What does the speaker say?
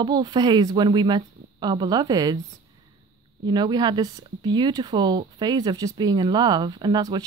Phase when we met our beloveds. You know, we had this beautiful phase of just being in love, and that's what